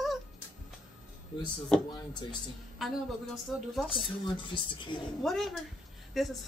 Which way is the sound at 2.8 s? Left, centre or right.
Centre.